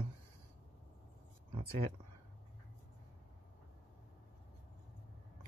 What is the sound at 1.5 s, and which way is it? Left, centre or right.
Speech, right.